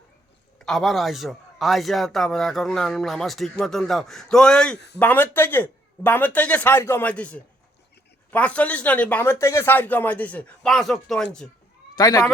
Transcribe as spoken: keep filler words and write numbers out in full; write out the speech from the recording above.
আবার আইসো, আইসা তারপর এখন না- নামাজ ঠিক মতন দাও। তো এই বামের থেকে বামের থেকে সাইড কমাই দিছে, পাঁচচল্লিশ না নি, বামের থেকে সাইড কমাই দিছে, পাঁচ অক্ত আনছে। তাই নাকি?